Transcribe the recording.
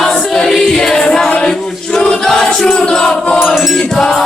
Сергіє граю, чудо, чудо повідаю.